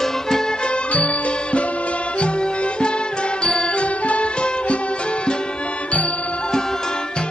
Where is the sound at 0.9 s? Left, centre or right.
Left.